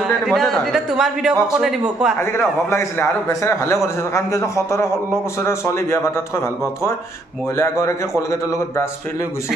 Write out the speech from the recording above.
তেতিয়া তোমাৰ ভিডিঅ' কোনে দিব কোৱা? আজিকালি অভাৱ লাগিছিলে আৰু বেচেৰা ভালে কৰিছে, কাৰণ কি 17-16 বছৰৰ ছোৱালী বিয়া পাতাতকৈ ভাল পোৱাতকৈ মহিলা এগৰাকী কলগেটৰ লগত ব্ৰাছ ফ্ৰী লৈ গুচি।